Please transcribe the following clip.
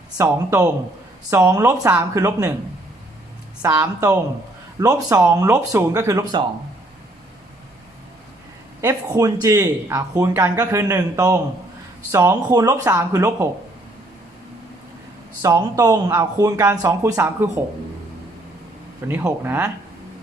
2 ตรง2ลบ3คือลบ1 3 ตรงลบ2ลบ0ก็คือลบ2 f คูณ g อ่ะคูณกันก็คือ 1 ตรง2คูณลบ3คือลบ6 2 ตรงอ่ะคูณกัน2คูณ3คือ6ตัวนี้ 6 นะ